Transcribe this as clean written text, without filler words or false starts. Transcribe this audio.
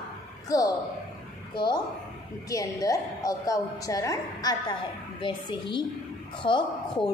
क, क के अंदर अ का उच्चारण आता है। वैसे ही ख।